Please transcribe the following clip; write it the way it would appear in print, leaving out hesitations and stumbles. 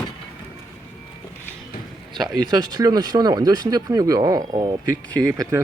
자, 2017년도 실온의 완전 신제품이고요. 비키 배터리.